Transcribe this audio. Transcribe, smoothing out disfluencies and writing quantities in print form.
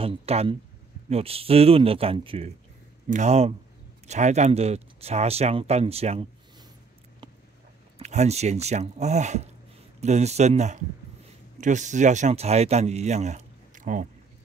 很干，有湿润的感觉，然后茶叶蛋的茶香、蛋香和咸香啊，人生啊，就是要像茶叶蛋一样啊，哦。